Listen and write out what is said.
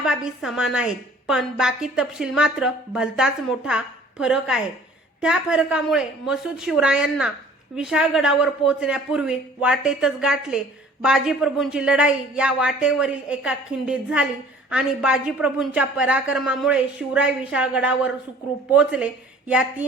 बाबी समान आहेत, पण बाकी तपशील मात्र भलताच मोठा फरक आहे. त्या फरकामुळे मसूद शिवरायांना विशाळगडावर पोहोचण्यापूर्वी वाटेतच गाठले. बाजीप्रभूंची लढाई या वाटेवरील एका खिंडीत झाली आणि बाजीप्रभूंच्या पराक्रमामुळे शिवराय विशाळगडावर सुखरूप पोहोचले. या तीन.